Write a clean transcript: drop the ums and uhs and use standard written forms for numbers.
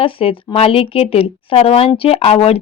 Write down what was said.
तसेच मालिकेतील सर्वांचे आवडते.